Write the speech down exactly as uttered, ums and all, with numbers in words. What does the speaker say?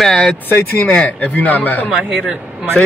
Mad. Say Team Ant if you're not mad. Put my hater, my say